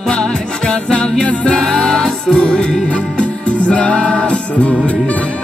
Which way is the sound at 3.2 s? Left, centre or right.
Left.